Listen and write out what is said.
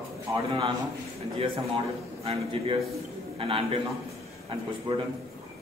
Arduino Nano and GSM module and GPS and antenna and push button.